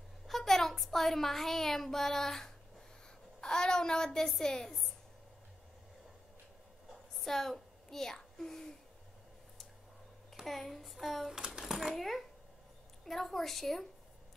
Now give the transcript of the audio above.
Hope they don't explode in my hand, but I don't know what this is. So, yeah. Okay, so right here, I got a horseshoe.